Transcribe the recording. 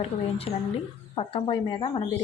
వరకు వేయించాలండి. పక్కన పొయ్యి మీద మనం.